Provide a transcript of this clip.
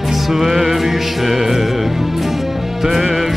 Sve više.